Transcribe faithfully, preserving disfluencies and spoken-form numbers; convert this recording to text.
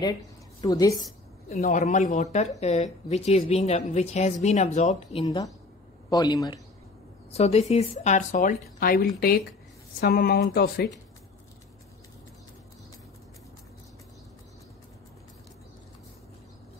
To this normal water uh, which is being uh, which has been absorbed in the polymer. So this is our salt. I will take some amount of it.